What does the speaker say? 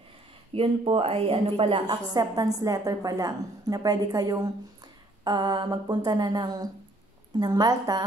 Yun po ay ano pa lang, acceptance letter pa lang na pwede kayong magpunta na ng Malta.